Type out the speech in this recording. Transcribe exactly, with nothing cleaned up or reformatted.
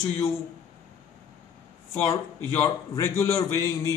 To you for your regular weighing needs.